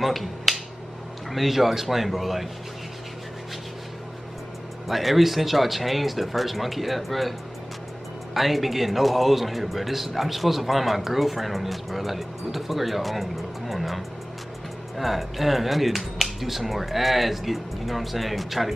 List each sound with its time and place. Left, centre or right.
0.0 s a man's voice: centre
4.8 s a man's voice: centre
8.4 s a man's voice: centre